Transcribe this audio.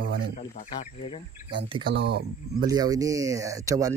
Kali bakar, ya kan? Nanti kalau beliau ini coba.